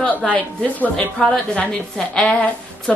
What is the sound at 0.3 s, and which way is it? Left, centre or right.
A woman's voice, left.